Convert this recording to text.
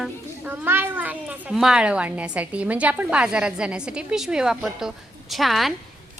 माळ आणण्यासाठी. माळ वाढण्यासाठी, म्हणजे आपण बाजारात जाण्यासाठी पिशवी वापरतो. छान.